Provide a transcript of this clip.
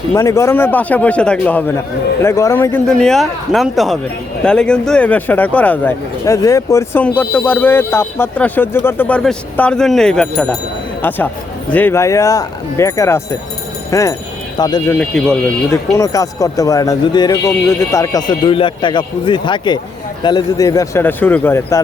মানে গরমে বাসা বসে থাকলে হবে না, এটা গরমে কিন্তু নিয়ে নামতে হবে, তাহলে কিন্তু এই ব্যবসাটা করা যায়। যে পরিশ্রম করতে পারবে, তাপমাত্রা সহ্য করতে পারবে, তার জন্য এই ব্যবসাটা। আচ্ছা, যেই ভাইয়া বেকার আছে, হ্যাঁ, তাদের জন্য কি বলবেন? যদি কোনো কাজ করতে পারে না, যদি এরকম যদি তার কাছে 2 লাখ টাকা পুঁজি থাকে, তাহলে যদি এই ব্যবসাটা শুরু করে তার।